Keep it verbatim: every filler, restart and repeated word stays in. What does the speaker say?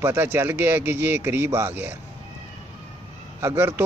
पता चल गया कि ये करीब आ गया। अगर तो।